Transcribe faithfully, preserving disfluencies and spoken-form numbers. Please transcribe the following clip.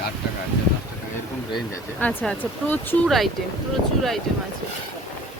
আট টাকা আছে, দশ টাকা, এরকম রেঞ্জ আছে। আচ্ছা আচ্ছা, প্রচুর আইটেম, প্রচুর আইটেম আছে।